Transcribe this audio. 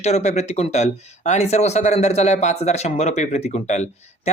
रुपये प्रति क्विंटल आणि सर्वसाधारण दर चालू आहे 5100 रुपये प्रति क्विंटल.